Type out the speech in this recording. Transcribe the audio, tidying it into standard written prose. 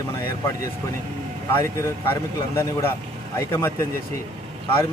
మనం ఏర్పాటు చేసుకొని కార్మికులందరినీ కూడా ఐకమత్యం చేసి.